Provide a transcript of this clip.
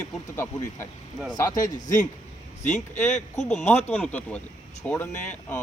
પૂર્તતા પૂરી થાય. સાથે જ ઝીંક એ ખૂબ મહત્વનું તત્વ છે છોડને.